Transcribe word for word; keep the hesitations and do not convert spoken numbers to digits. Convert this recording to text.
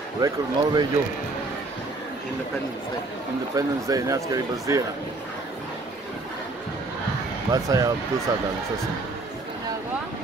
Re kur Norvēģu Independence Day. Independence Day, neatkarības diena. Vecajā pilsētā mēs esam.